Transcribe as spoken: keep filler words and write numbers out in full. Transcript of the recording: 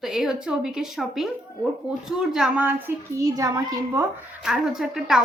তো এই হচ্ছে অভিকের শপিং। ওর প্রচুর জামা আছে, কি জামা কিনবো। আর হচ্ছে একটা টাওয়াল।